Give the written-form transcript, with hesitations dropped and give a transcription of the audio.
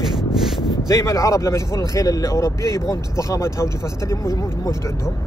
زي ما العرب لما يشوفون الخيل الأوروبية يبغون ضخامتها وجفاستها اللي مو موجود عندهم.